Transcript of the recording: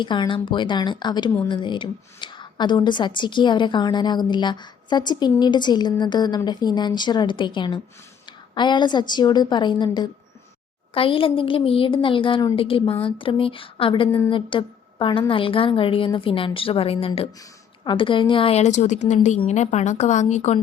കാണാൻ പോയതാണ് അവർ മൂന്ന് പേരും. അതുകൊണ്ട് സച്ചിക്ക് അവരെ കാണാനാകുന്നില്ല. സച്ചി പിന്നീട് ചെല്ലുന്നത് നമ്മുടെ ഫിനാൻഷ്യർ അടുത്തേക്കാണ്. അയാൾ സച്ചിയോട് പറയുന്നുണ്ട്, കയ്യിൽ എന്തെങ്കിലും ഈട് നൽകാനുണ്ടെങ്കിൽ മാത്രമേ അവിടെ നിന്നിട്ട് പണം നൽകാൻ കഴിയുമെന്ന് ഫിനാൻഷ്യർ പറയുന്നുണ്ട്. അത് കഴിഞ്ഞ് അയാൾ ചോദിക്കുന്നുണ്ട്, ഇങ്ങനെ പണമൊക്കെ വാങ്ങിക്കൊണ്ട്.